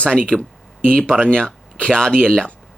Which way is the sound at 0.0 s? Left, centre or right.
Left.